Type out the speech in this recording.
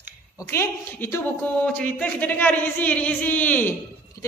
Okey, itu buku cerita. Kita dengar Rizi, Rizi. Kita